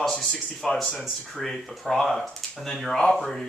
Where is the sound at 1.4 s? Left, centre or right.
Centre.